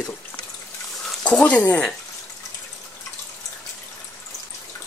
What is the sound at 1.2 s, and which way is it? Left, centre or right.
Speech, centre.